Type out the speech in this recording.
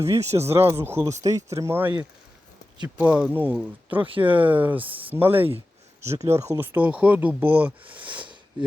Завівся зразу холостий, тримає. Типа, ну, трохи малий жикльор холостого ходу, бо.